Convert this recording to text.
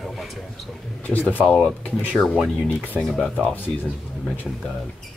Help my team. So. Just to follow up, can you share one unique thing about the offseason? You mentioned